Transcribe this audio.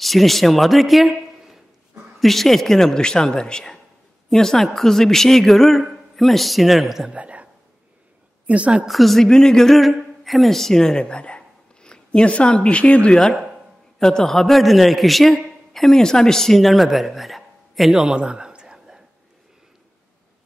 Sinir sistemi vardır ki dışta etkilenir bu dıştan böylece. İnsan kızdı bir şey görür, hemen sinirlenir muhtemelen böyle. İnsan kızdı birini görür, hemen sinirlenir böyle. İnsan bir şey duyar ya da haber dinler kişi, hemen insan bir sinirlenme böyle böyle. Elli olmadan böyle.